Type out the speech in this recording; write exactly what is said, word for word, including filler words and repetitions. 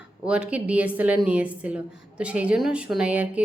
ও আর কি ডিএসএলআর নিয়ে এসেছিলো, তো সেই জন্য সোনাই আর কি।